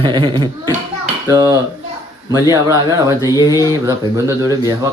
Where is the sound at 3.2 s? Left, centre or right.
Centre.